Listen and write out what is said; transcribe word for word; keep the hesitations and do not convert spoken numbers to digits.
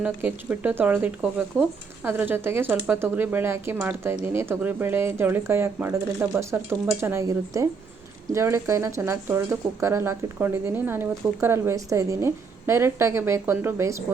ಕೆಚ್ಚಿಬಿಟ್ಟು ತೊಳೆದಿಟ್ಕೋಬೇಕು. ಅದ್ರ ಜೊತೆಗೆ ಸ್ವಲ್ಪ ತೊಗರಿಬೇಳೆ ಹಾಕಿ ಮಾಡ್ತಾಯಿದ್ದೀನಿ. ತೊಗರಿಬೇಳೆ ಜವಳಿಕಾಯಿ ಹಾಕಿ ಮಾಡೋದ್ರಿಂದ ಬಸ್ಸಾರು ತುಂಬ ಚೆನ್ನಾಗಿರುತ್ತೆ. ಜವಳಿಕಾಯಿನ ಚೆನ್ನಾಗಿ ತೊಳೆದು ಕುಕ್ಕರಲ್ಲಿ ಹಾಕಿಟ್ಕೊಂಡಿದ್ದೀನಿ. ನಾನಿವತ್ತು ಕುಕ್ಕರಲ್ಲಿ ಬೇಯಿಸ್ತಾ ಇದ್ದೀನಿ. ಡೈರೆಕ್ಟಾಗಿ ಬೇಕು ಅಂದರೂ ಬೇಯಿಸ್ಬೋದು.